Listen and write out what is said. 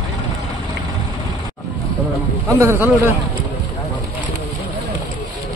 சொல்லுங்க.